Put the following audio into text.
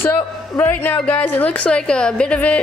So right now, guys, it looks like a bit of it